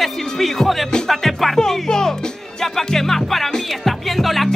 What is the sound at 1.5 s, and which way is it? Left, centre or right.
Speech, centre.